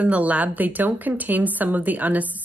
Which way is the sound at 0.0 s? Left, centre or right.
Right.